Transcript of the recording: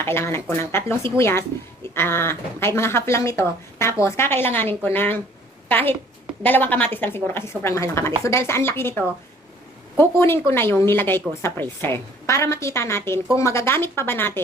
Kailangan ko ng tatlong sibuyas, kahit mga half lang nito. Tapos, kakailanganin ko ng kahit dalawang kamatis lang siguro kasi sobrang mahal ng kamatis. So, dahil sa ang laki nito, kukunin ko na yung nilagay ko sa freezer para makita natin kung magagamit pa ba natin.